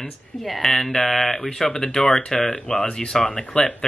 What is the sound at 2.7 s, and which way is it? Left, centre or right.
Speech, left.